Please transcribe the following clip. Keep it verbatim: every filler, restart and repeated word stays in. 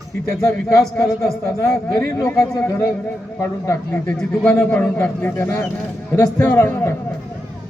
की त्याचा विकास करत असताना गरीब लोकांचं घर पाडून टाकली, त्याची दुकानं पाडून टाकली, त्यांना रस्त्यावर आणून टाकली.